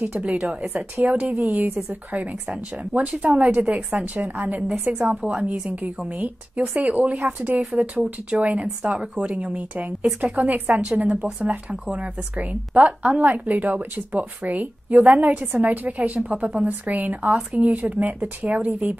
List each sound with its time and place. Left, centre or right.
0.1 s speech: right
1.0 s speech: right
5.0 s a woman's voice: centre
5.4 s speech: right
11.1 s a woman's voice: centre
11.8 s speech: right